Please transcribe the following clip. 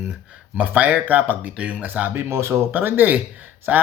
Ma-fire ka pag ito yung nasabi mo. So, pero hindi. Sa